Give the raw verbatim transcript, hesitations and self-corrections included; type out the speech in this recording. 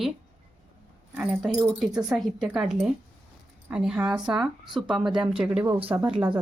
आणि आता हे ओटीचं साहित्य काढले आणि हा असा सुपामध्ये आमच्या इकडे वौसा भरला जातो.